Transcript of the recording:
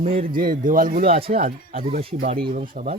যে দেওয়ালগুলো আছে আদিবাসী বাড়ি এবং সবার।